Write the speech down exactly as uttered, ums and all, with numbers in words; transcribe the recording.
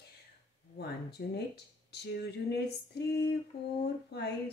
One unit, two units, three, four, five.